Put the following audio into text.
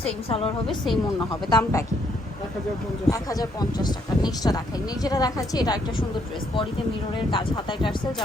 Same salwar হবে, same ওড়না হবে। দামটা কি? 1050। 1050 টাকা। নেক্সটটা দেখাই। নেক্সট যেটা দেখাচ্ছি, এটা একটা সুন্দর ড্রেস, বডিতে মিররের কাজ, হাতায় টার্সেল।